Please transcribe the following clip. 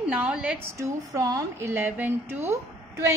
Now let's do from 11 to 20.